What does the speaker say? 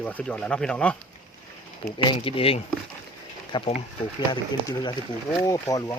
ว่าสุดยอดแล้วเนาะพี่น้องเนาะ ปลูกเองกินเอง ครับผมปลูกเพียงที่กินกินเพียงที่ปลูกโอ้พอหลวง